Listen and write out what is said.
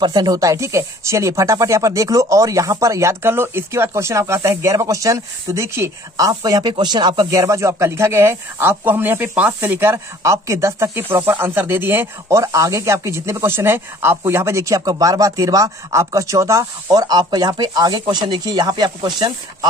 होता है, ठीक है। चलिए फटाफट यहाँ पर देख लो और यहाँ पर याद कर लो। इसके बाद क्वेश्चन आपका आता है 11वां क्वेश्चन। तो देखिए आपका यहाँ पे क्वेश्चन आपका 11वां जो आपका लिखा गया है, आपको हमने यहाँ पे 5 से लेकर आपके 10 तक के प्रॉपर आंसर दे दिए हैं। और आगे के आपके जितने भी क्वेश्चन है आपको यहाँ पे देखिए आपका 12वां, 13वां, आपका 14 और आपका यहाँ पे आगे क्वेश्चन देखिए यहाँ पे आपको क्वेश्चन।